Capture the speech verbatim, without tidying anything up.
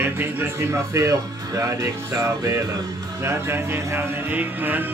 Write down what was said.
Er vindt het niet maar veel dat ik zou willen. Dat zijn ik me.